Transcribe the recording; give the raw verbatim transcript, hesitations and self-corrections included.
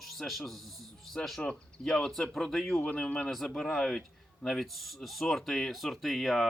Все, що, з- все, що я оце продаю, вони в мене забирають. Навіть с- сорти, сорти я.